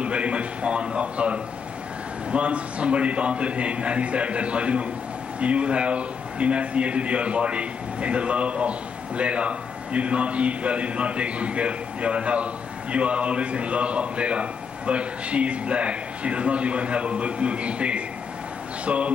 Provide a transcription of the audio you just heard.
Very much fond of her. Once somebody taunted him and he said that, "Majnu, you have emaciated your body in the love of Layla. You do not eat well, you do not take good care of your health. You are always in love of Layla, but she is black. She does not even have a good looking face." So